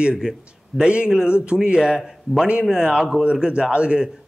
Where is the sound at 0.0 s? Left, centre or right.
Centre.